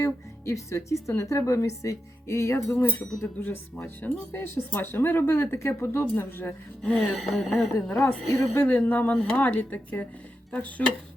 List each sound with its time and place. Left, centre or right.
0.0 s speech: left
6.8 s gasp: centre
8.0 s speech: left